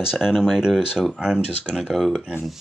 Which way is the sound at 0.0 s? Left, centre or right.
Centre.